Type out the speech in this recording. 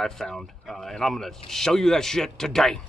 I found, and I'm going to show you that shit today.